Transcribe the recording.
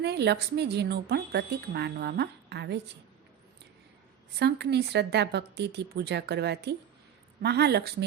લક્ષ્મીજીનું પણ પ્રતીક માનવામાં આવે છે. શંખની શ્રદ્ધા ભક્તિથી પૂજા કરવાથી મહાલક્ષ્મી.